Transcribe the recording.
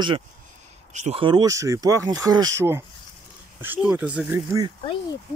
Что хорошие и пахнут хорошо. А что это за грибы?